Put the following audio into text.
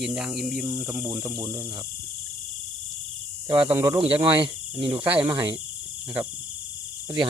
กินอย่างอิ่มๆสมบูรณ์สมบูรณ์ด้วยนะครับ แต่ว่าต้องลดลงจักหน่อย อันนี้ลูกไส้มาให้นะครับ ก็สิ